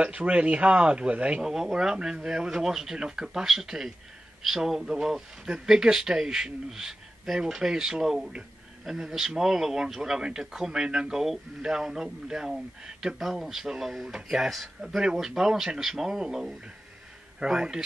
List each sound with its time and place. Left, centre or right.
0.0 s speech: centre